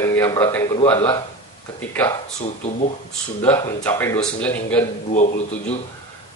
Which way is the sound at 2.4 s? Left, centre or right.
Left.